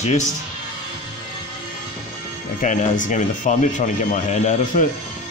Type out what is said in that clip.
Gist. Okay, now this is going to be the fun bit, trying to get my hand out of it.